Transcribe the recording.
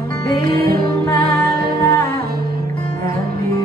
Build my life.